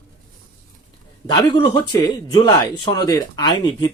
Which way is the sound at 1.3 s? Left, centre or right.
Centre.